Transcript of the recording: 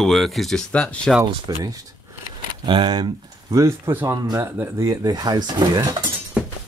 Work is just that shelf's finished. Roof put on the house here.